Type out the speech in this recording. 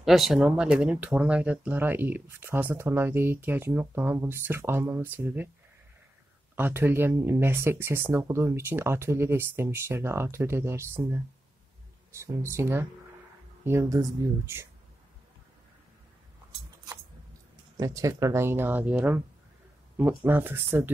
Arkadaşlar normalde benim tornavidalara fazla tornavidaya ihtiyacım yoktu ama bunu sırf almamın sebebi atölyem meslek lisesinde okuduğum için atölyede istemişlerdi. Atölye dersinde. Sonrasında yıldız bir uç. Ve tekrardan yine alıyorum. Mıknatıslı.